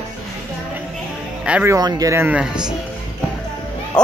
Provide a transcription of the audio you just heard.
Everyone get in this.